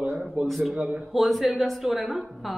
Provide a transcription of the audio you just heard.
Wholesale का। Wholesale का store है ना। हाँ।